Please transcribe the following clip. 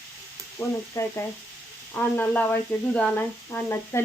कोणाच काय काय अण्णा लावायचे, दूध आणाय अण्णा.